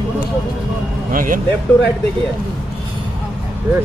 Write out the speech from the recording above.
Left to right देखिए।